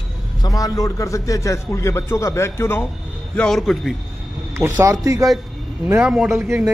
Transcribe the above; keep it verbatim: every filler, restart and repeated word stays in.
सामान लोड कर सकते हैं, चाहे स्कूल के बच्चों का बैग क्यों ना हो या और कुछ भी। और सारथी का एक नया मॉडल की एक नई।